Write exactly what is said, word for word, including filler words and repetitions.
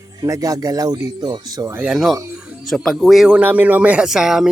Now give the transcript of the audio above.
Nagagalaw dito. So ayan ho. So pag uwi ho namin mamaya sa amin.